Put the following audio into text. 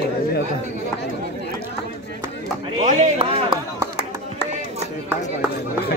काय?